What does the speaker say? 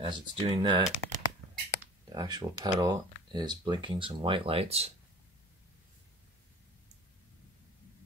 As it's doing that, the actual pedal is blinking some white lights.